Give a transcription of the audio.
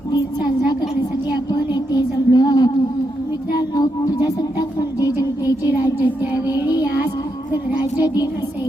दिन साजरा करण्यासाठी आपण येथे जमलो आहोत. मित्रांनो, प्रजासत्ताक म्हणजे जनतेचे राज्य. त्यावेळी यास गणराज्य दिन असे.